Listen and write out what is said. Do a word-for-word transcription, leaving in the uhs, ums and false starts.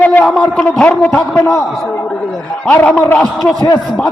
গেলে আমার কোনো ধর্ম থাকবে না, আর আমার রাষ্ট্র শেষ।